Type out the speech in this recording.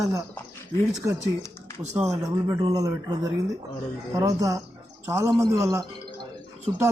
ఈడ్చుకొచ్చి Husnabad double బెడ్రూమ్లలో పెట్టడం జరిగింది. తర్వాత చాలామంది వల్ల చుట్టాలు.